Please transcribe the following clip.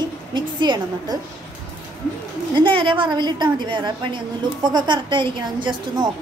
Mix ചെയ്യണം. എന്നിട്ട് ഇത് നേരെ വറവിലിട്ടാൽ മതി, വേറെ പണിയൊന്നുമില്ല. ഉപ്പൊക്കെ കറക്റ്റായിരിക്കണം, ജസ്റ്റ് നോക്കാം.